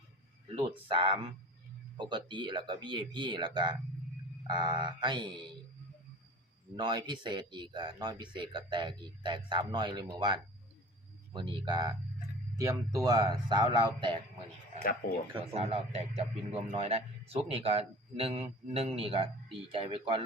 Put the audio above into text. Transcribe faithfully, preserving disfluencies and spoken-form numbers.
รูดสาม ปกติแล้วก็ วี ไอ พี แล้วก็ อ่าให้ น้อยพิเศษอีกอ่าน้อยพิเศษก็แตกอีกแตกสามน้อยเลยเมื่อวาน มื้อนี้ก็ เตรียมตัวสาวลาวแตกมื้อนี้ ครับผม เตรียมตัวสาวลาวแตกจับบินรวมน้อยได้สุกร์นี่ก็หนึ่งหนึ่งนี่ก็ดีใจไปก่อน